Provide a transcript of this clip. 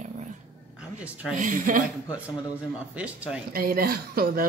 I'm just trying to think if I can put some of those in my fish tank. You know,